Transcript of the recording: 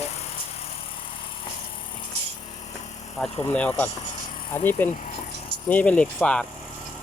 พาชมแนวก่อน อันนี้เป็น นี่เป็นเหล็กฝาก